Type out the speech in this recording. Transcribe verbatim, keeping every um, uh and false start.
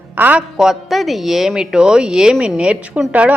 ఆ కొత్తది ఏమిటో, ఏమి నేర్చుకుంటాడో.